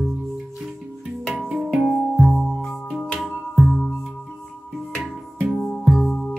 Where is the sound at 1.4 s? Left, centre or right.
Centre.